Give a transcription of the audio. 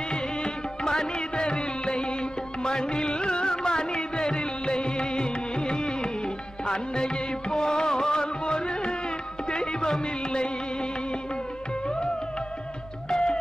மனிதரில்லை, மண்ணில் மனிதரில்லை, அன்னையை போல் ஒரு தெய்வமில்லை.